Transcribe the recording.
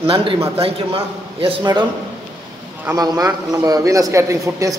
நன்றிம்மா, தேங்க்யூம்மா. Yes madam, ஆமாங்கம்மா, நம்ம Venus catering food taste.